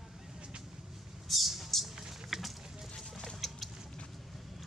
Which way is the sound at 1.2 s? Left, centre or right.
Centre.